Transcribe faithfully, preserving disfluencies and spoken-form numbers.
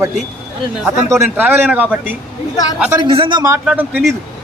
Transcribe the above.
కాబట్టి అతనితో నేను ట్రావెల్ అయినా కాబట్టి అతనికి నిజంగా మాట్లాడడం తెలియదు.